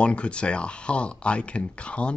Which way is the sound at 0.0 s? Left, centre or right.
Left.